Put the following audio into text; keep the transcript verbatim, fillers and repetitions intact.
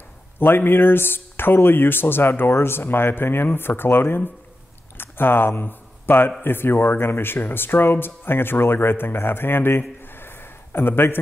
Light meters, totally useless outdoors, in my opinion, for collodion. Um, but if you are gonna be shooting with strobes, I think it's a really great thing to have handy. And the big thing